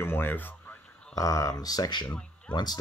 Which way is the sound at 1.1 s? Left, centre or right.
Left.